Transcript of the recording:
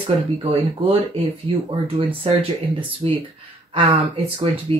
It's going to be going good. If you are doing surgery in this week, it's going to be